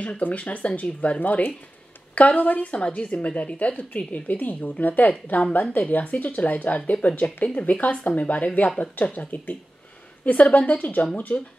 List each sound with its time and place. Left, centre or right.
0.2 s a woman's voice: left